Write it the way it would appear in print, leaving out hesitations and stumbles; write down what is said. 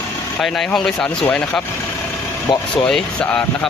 ภายในห้องโดยสารสวยนะครับ เบาะสวยสะอาดนะครับ